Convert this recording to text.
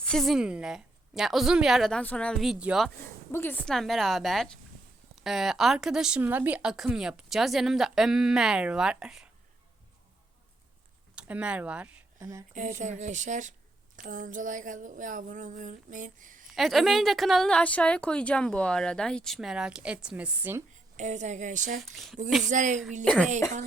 Sizinle yani uzun bir aradan sonra video. Bugün sizlerle beraber arkadaşımla bir akım yapacağız. Yanımda Ömer var. Ömer var. Ömer Evet arkadaşlar, kanalımıza like atmayı ve abone olmayı unutmayın. Evet, Ömer'in de kanalını aşağıya koyacağım bu arada. Hiç merak etmesin. Evet arkadaşlar, bugün sizlerle birlikte Eyüphan.